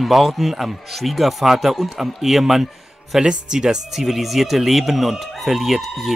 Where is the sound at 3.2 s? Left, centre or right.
Centre.